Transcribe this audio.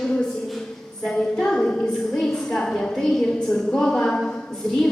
Друзі, завітали із Глинська, П'ятигір, Цуркова, з.